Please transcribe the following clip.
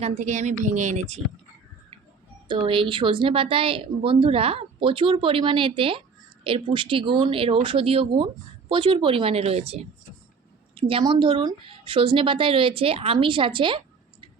এখান থেকে আমি ভেঙে এনেছি। তো এই সজনে পাতায় বন্ধুরা প্রচুর পরিমাণে এতে এর পুষ্টিগুণ, এর ঔষধীয় গুণ প্রচুর পরিমাণে রয়েছে। যেমন ধরুন সজনে পাতায় রয়েছে আমিষ আছে।